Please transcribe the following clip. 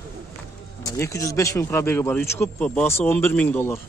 205 миң пробеги бар, 3 куб, баасы 11 миң доллар.